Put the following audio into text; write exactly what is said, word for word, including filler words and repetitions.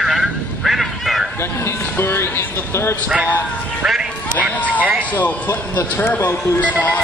Got Kingsbury in the third spot. Vance also putting the turbo boost on.